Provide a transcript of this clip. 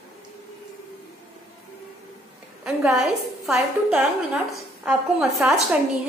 And guys 5 to 10 minutes आपको massage करनी है।